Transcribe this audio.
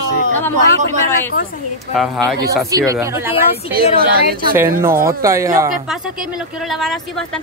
No, vamos a ir primero a eso. Ajá, quizás sí, ¿verdad? Es que yo sí quiero traer Se nota ya. Lo que pasa es que me lo quiero lavar así bastante.